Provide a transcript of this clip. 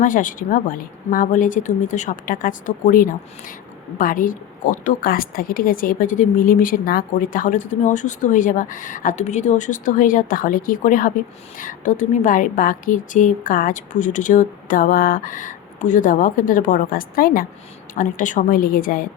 আমার শাশুড়ি মা বলে, মা বলে যে তুমি তো সবটা কাজ তো করেই নাও, বাড়ির কত কাজ থাকে, ঠিক আছে, এবার যদি মিলেমিশে না করি তাহলে তো তুমি অসুস্থ হয়ে যাবা, আর তুমি যদি অসুস্থ হয়ে যাও তাহলে কী করে হবে? তো তুমি বাকির যে কাজ, পুজো টুজো দেওয়া, পুজো দেওয়াও কিন্তু একটা বড়ো কাজ, তাই না? অনেকটা সময় লেগে যায়।